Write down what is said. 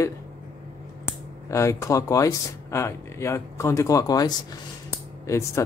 Clockwise, yeah, counterclockwise, it starts.